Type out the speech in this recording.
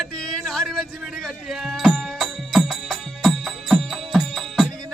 கட்டி நாறு வச்சு வீடு கட்டிய.